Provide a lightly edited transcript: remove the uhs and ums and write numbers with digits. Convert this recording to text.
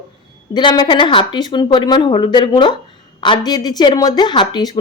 দিলাম এখানে half teaspoon পরিমাণ হলুদের গুঁড়ো, আর দিয়ে দিচ্ছি এর মধ্যে হাফ টিস্পুন।